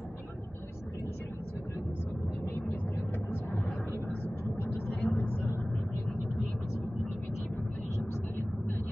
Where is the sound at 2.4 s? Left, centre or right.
Left.